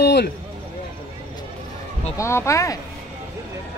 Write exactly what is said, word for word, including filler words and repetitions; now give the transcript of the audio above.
और पापा है।